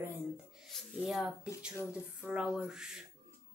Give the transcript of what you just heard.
And yeah, picture of the flowers.